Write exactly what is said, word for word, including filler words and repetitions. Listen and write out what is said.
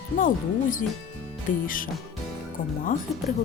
На лузі тиша. Комахи приготувалися.